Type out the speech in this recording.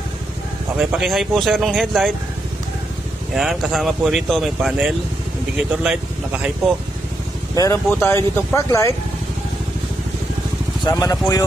Okay, paki-high po sir ng headlight. Yan, kasama po rito may panel, indicator light, naka-high po. Meron po tayo dito park light. Kasama na po yung